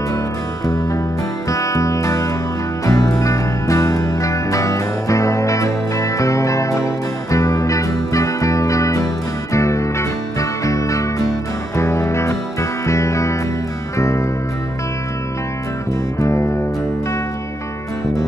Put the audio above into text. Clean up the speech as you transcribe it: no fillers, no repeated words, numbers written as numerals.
(no speech)